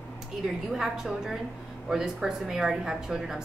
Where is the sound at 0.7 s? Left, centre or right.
Centre.